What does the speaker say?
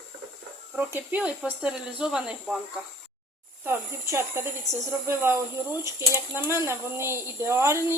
Прокипіли по стерилізованих банках. Так, дівчатка, дивіться, зробила огірочки. Як на мене, вони ідеальні.